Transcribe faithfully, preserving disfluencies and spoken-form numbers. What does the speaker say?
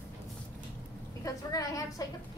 Because we're gonna have to take a